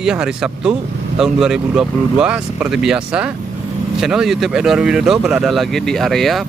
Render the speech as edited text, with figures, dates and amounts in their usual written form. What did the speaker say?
Hari Sabtu tahun 2022, seperti biasa channel YouTube Edwar Widodo berada lagi di area